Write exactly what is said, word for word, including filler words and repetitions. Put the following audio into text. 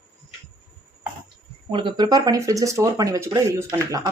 உங்களுக்கு ப்ரிப்பேர் பண்ணி ஃப்ரிட்ஜில் ஸ்டோர் பண்ணி வச்சு கூட இதை யூஸ் பண்ணிக்கலாம்.